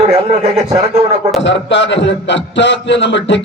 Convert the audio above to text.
ಎಲ್ಲರ ಕೈಗೆ ಚರಕವನ್ನು ಕೊಟ್ಟ ಸರ್ಕಾರ ಕಷ್ಟ ಆಗ್ತದೆ ನಮ್ಮ.